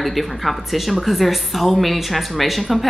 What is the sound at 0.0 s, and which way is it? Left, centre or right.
Speech, centre.